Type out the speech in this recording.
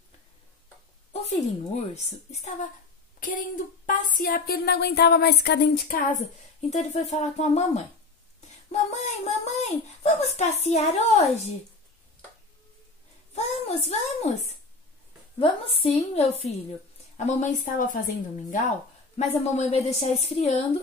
O filhinho urso estava querendo passear porque ele não aguentava mais ficar dentro de casa. Então ele foi falar com a mamãe. Mamãe, mamãe, vamos passear hoje? Vamos, vamos! Vamos sim, meu filho. A mamãe estava fazendo um mingau, mas a mamãe vai deixar esfriando.